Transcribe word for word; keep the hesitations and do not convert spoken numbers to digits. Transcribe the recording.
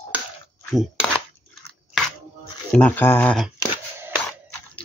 อืม มาค่ะ